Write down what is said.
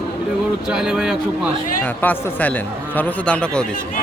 এটা গরু চাইলে ভাই 105। হ্যাঁ, 5 তো চাইলেন, সর্বোচ্চ দামটা কত দিচ্ছে?